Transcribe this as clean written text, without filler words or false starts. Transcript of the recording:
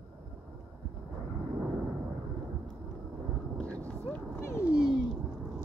Supi.